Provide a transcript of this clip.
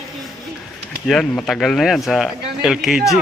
Yan, matagal na yan sa LKG.